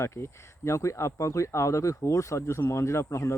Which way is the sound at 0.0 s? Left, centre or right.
Left.